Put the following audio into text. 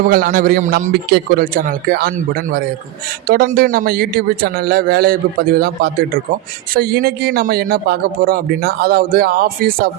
உறவுகள் அனைவரையும் நம்பிக்கை குரல் சேனலுக்கு அன்புடன் வரவேற்கும். தொடர்ந்து நம்ம யூடியூப் சேனலில் வேலைவாய்ப்பு பதிவு தான் பார்த்துட்டு இருக்கோம். ஸோ இன்னைக்கு நம்ம என்ன பார்க்க போகிறோம் அப்படின்னா, அதாவது ஆஃபீஸ் ஆஃப்